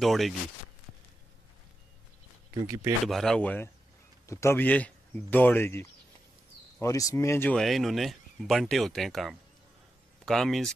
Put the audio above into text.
दौड़ेगी, क्योंकि पेट भरा हुआ है तो तब ये दौड़ेगी। और इसमें जो है इन्होंने बंटे होते हैं काम, काम मीन्स।